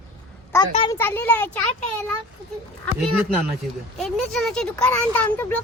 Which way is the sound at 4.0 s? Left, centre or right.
Centre.